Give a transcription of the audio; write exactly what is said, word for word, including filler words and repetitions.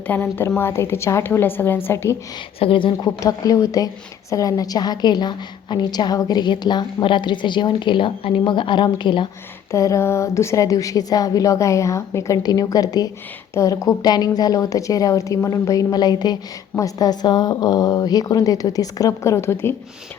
त्यानंतर मग आता इथे चहा ठेवला आहे सगळ्यांसाठी. सगळेजण खूप थकले होते, सगळ्यांना चहा केला आणि चहा वगैरे घेतला. मग रात्रीचं जेवण केलं आणि मग आराम केला. तर दुसऱ्या दिवशीचा विलॉग आहे हा, मी कंटिन्यू करते. तर खूप टॅनिंग झालं होतं चेहऱ्यावरती, म्हणून बहीण मला इथे मस्त असं हे करून देत होती, स्क्रब करत होती.